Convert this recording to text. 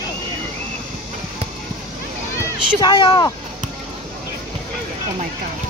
加油！Oh my god！